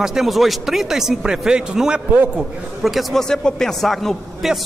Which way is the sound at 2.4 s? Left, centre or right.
Centre.